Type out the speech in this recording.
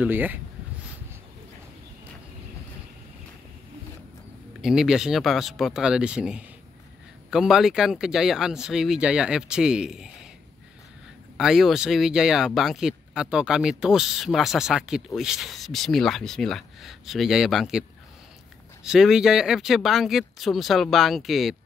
Dulu ya. Ini biasanya para supporter ada di sini. Kembalikan kejayaan Sriwijaya FC. Ayo Sriwijaya bangkit atau kami terus merasa sakit. Wih, bismillah, bismillah. Sriwijaya bangkit. Sriwijaya FC bangkit, Sumsel bangkit.